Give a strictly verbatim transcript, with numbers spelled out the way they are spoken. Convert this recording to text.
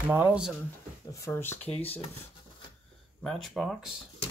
Models in the first case of Matchbox.